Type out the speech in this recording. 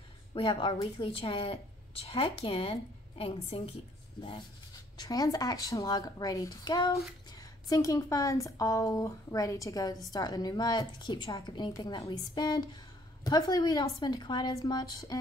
We have our weekly check-in and the transaction log ready to go. Sinking funds all ready to go to start the new month. Keep track of anything that we spend. Hopefully we don't spend quite as much.